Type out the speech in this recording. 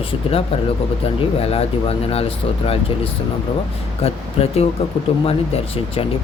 పరిశుద్ధుడా, పరలోకపు తండ్రి, వేలాది వందనాలు స్తోత్రాలు చెల్లిస్తున్నాం ప్రభా. ప్రతి ఒక్క కుటుంబాన్ని దర్శించండి.